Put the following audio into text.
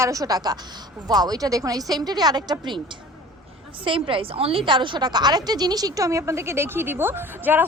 1300 টাকা। ওয়াও, এটা দেখুন, এই সেমটারই আরেকটা print, same price, only 1300 টাকা। আরেকটা জিনিস একটু আমি আপনাদেরকে দেখিয়ে দিব, যারা